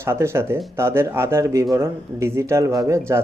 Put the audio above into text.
সাথে সাথে তাদের আধার বিবরণ ডিজিটালভাবে।